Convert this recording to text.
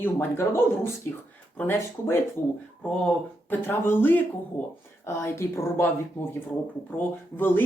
Мать городов русских, про Невську битву, про Петра Великого, який прорубав вікно в Європу, про велику.